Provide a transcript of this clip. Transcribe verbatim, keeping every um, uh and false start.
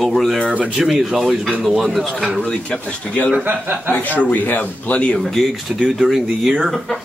Over there, but Jimmy has always been the one that's kind of really kept us together, make sure we have plenty of gigs to do during the year.